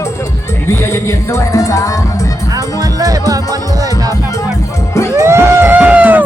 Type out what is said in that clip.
เบียร์เย็นๆด้วยนะจ๊ะ ม่วนเลยพ่อม่วนเลยครับ